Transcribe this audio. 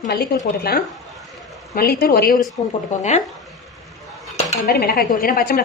மல்லித்தூள் போட்டுக்கலாம். மல்லித்தூள் ஒரே ஒரு ஸ்பூன் போட்டுக்கோங்க. அது மாதிரி மிளகாய் தூள், ஏன்னா பச்சை.